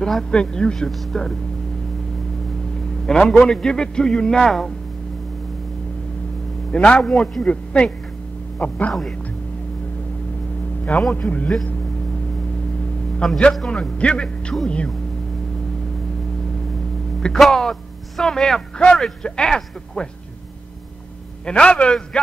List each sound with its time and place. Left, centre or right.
0.0 s a man's voice: centre
3.3 s a man's voice: centre
6.7 s a man's voice: centre
7.4 s speech: centre
11.1 s speech: left
13.2 s a man's voice: centre
17.2 s a man's voice: centre
21.5 s a man's voice: centre